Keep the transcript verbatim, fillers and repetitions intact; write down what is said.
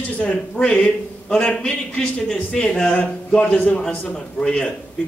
And pray, or that many Christians, they say uh, God doesn't answer my prayer.